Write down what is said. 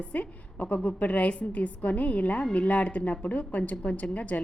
ఒక గుప్పెడు రైస్ని తీసుకొని ఇలా మిల్లాడుతున్నప్పుడు కొంచెం కొంచెంగా.